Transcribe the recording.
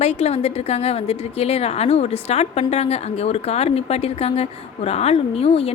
பைக்கில் வந்துட்டு இருக்காங்க. வந்துட்டு இருக்கையிலே அனு ஒரு ஸ்டார்ட் பண்ணுறாங்க. அங்கே ஒரு கார் நிப்பாட்டியிருக்காங்க. ஒரு ஆள் நியூ.